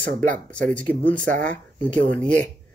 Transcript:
Sanblab. Sa vle di ke moun sa a, nou gen yon lyen.